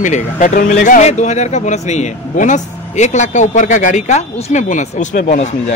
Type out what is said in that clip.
मिलेगा, पेट्रोल मिलेगा। इसमें 2000 का बोनस नहीं है, बोनस 1 लाख का ऊपर का गाड़ी का उसमें बोनस है, उसमें बोनस मिल जाएगा।